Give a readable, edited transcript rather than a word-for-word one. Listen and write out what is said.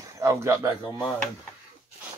I've got back on mine.